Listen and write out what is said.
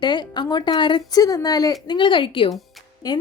അങ്ങോട്ട് അരച്ച് തന്നാൽ നിങ്ങൾ കഴിക്കുമോ?